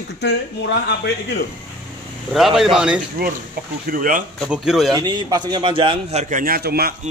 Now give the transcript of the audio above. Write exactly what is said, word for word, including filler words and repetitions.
Gede, murah, apik iki lho. Berapa ini, Bang Anis? Dhuwur, Kebo Giro ya. Kebo Giro ya. Ini pasungnya panjang, harganya cuma.